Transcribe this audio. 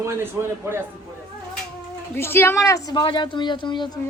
বৃষ্টি আমার আসছে বাবা, যাও তুমি, যাও তুমি, যাও তুমি।